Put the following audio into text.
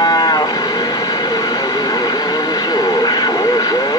(no speech)